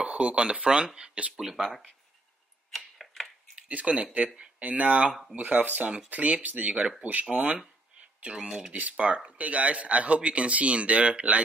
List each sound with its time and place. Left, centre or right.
0.0 s speech: right
1.4 s speech: centre
2.7 s tick-tock: centre
3.5 s speech: right
8.7 s speech: right